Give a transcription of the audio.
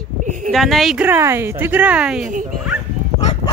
Да она играет, играет.